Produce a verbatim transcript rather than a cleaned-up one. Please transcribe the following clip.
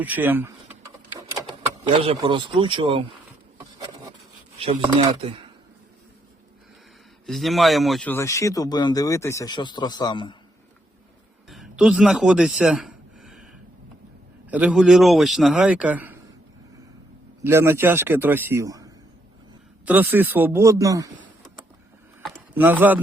Розкручуємо. Я вже порозкручував, щоб зняти. Знімаємо цю защиту, будемо дивитися, що з тросами. Тут знаходиться регулювачна гайка для натяжки тросів. Троси свободно. Назад.